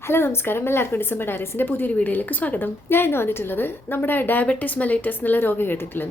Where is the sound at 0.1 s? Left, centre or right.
Left.